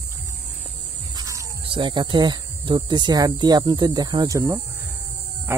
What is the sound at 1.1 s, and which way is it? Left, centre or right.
Speech, centre.